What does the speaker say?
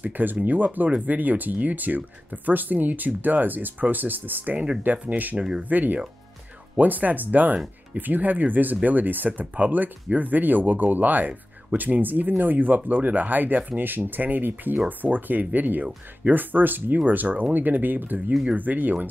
Because when you upload a video to YouTube, the first thing YouTube does is process the standard definition of your video. Once that's done, if you have your visibility set to public, your video will go live, which means even though you've uploaded a high definition 1080p or 4K video, your first viewers are only going to be able to view your video in